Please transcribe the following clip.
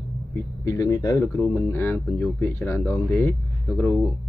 ពីលើកនេះទៅលោកគ្រូមិនអានពន្យល់ពាក្យច្រើនដងទេលោកគ្រូ។